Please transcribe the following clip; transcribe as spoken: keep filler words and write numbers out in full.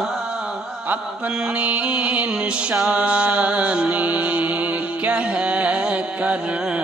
अपनी निशानी कह कर।